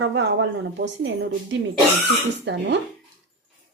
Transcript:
రవ్వ ఆవాల నూనె పోసి నేను రుద్ది మీకు చూపిస్తాను.